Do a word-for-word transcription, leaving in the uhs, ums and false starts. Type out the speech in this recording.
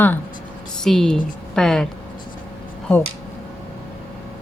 สี่แปด หก